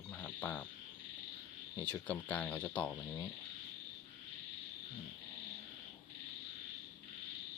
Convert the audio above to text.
มหาปราบ นี่ชุดกรรมการเขาจะตอกแบบนี้